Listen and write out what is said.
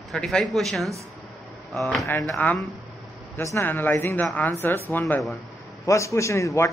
35 questions and I'm just now analyzing the answers one by one. First question is, what